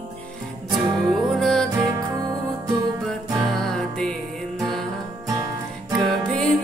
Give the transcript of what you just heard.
जो ना देखूं तो बता देना कभी।